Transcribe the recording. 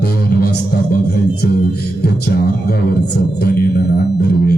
2 वाजता बघायचं, त्याच्या अंगावरच बनेन अंडरवेअर.